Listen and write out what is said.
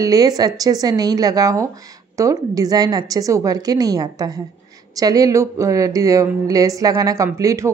Less अच्छे से नहीं लगा हो तो डिज़ाइन अच्छे से उभर के नहीं आता है। चलिए लूप लेस लगाना कंप्लीट हो।